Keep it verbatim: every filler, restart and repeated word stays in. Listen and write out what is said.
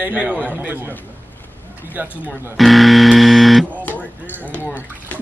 He made one. He made one. He got two more left. One more.